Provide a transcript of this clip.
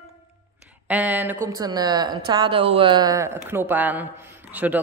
En er komt een Tado knop aan, zodat